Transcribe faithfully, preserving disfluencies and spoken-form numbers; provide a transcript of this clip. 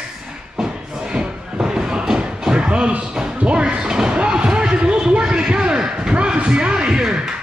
Here comes Torrance. Oh, Torrance and DeLuca working together. Prophecy out of here.